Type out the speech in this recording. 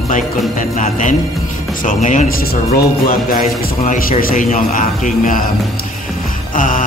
Bike content natin. So ngayon, it's just a roll vlog, guys. Gusto ko lang i-share sa inyo ang aking